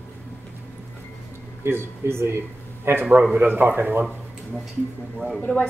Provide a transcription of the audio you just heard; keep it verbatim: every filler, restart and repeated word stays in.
He's he's the handsome rogue who doesn't talk to anyone. I'm a tiefling rogue. What do I